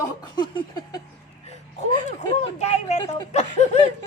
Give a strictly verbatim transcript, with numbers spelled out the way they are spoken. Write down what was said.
คูก็คูบักใหญ่แม่ตก.